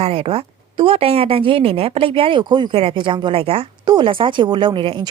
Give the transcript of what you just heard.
တဲ့အတွက်သူကတန်ရာတန်ချင်းအနေနဲ့ပလိတ်ပြားတွေကိုခိုးယူခဲ့တာဖြစ်ကြောင်းပြောလိုက်ကသူ့ကိုလက်စားချေဖို့လုပ်နေတဲ့အင်။